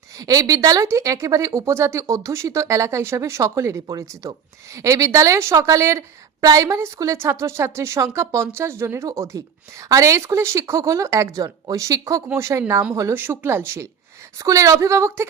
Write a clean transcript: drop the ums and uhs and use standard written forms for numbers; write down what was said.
এই বিদ্যালয়টি একেবারে উপজাতি অধ্যুষিত এলাকা হিসাবে সকলেরই পরিচিত। এই বিদ্যালয়ে সকালের প্রাইমারি স্কুলের ছাত্রছাত্রীর সংখ্যা 50 জনেরও অধিক। আর এই স্কুলের শিক্ষক হলো একজন। ওই শিক্ষক মশাইয়ের নাম হলো শুক্লাল শীল। স্কুলের অভিভাবক থেকে।